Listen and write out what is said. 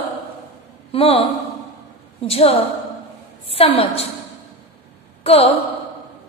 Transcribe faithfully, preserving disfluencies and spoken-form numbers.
म, झ, समझ. क.